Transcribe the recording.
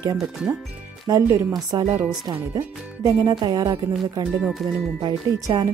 പറ്റുന്ന നല്ലൊരു മസാല റോസ്റ്റാണിത്. ഇതെങ്ങനെ തയ്യാറാക്കുന്നതെന്ന് കണ്ടു നോക്കുന്നതിന് മുമ്പായിട്ട് ഈ ചാനൽ